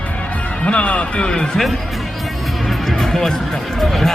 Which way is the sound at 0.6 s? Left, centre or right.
Left.